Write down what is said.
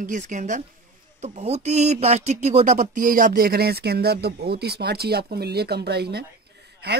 की इसके अंदर। तो बहुत ही प्लास्टिक की गोटा पत्ती है जो आप देख रहे हैं इसके अंदर। तो बहुत ही स्मार्ट चीज़ आपको मिल रही है कम प्राइस में।